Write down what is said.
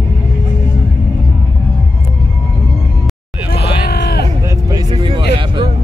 That's basically what happened.